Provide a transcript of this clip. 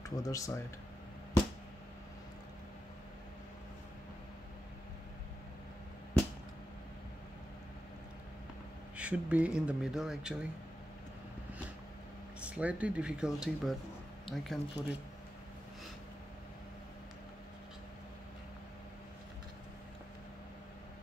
To other side. Should be in the middle actually. Slightly difficulty, but I can put it.